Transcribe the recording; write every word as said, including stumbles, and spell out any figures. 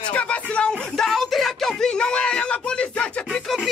Vacilão, da aldeia que eu vim, não é anabolizante, é tricampeão.